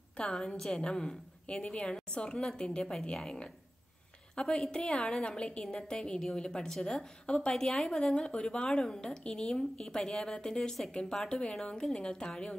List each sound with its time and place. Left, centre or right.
0.2 s a woman's voice: centre